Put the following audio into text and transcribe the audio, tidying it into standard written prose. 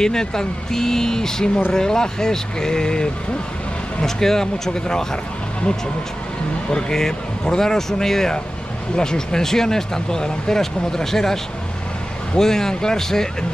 Tiene tantísimos reglajes que nos queda mucho que trabajar, mucho, mucho. Porque, por daros una idea, las suspensiones, tanto delanteras como traseras, pueden anclarse en